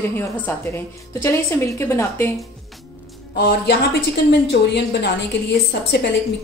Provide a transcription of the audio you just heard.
रहें और हंसाते रहें। तो चलिए इसे मिलके बनाते हैं। और यहाँ पे चिकन मंचूरियन बनाने के लिए सबसे पहले एक।